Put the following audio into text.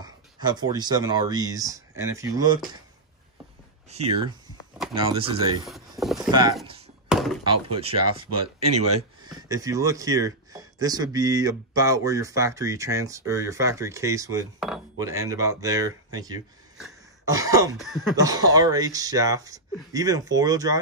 Have 47 REs, and if you look here, now this is a fat output shaft, but anyway, if you look here, this would be about where your factory trans or your factory case would end about there. Thank you. The RH shaft, even four-wheel drive.